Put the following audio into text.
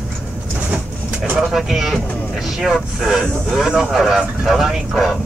この先、塩津、上野原、相模湖、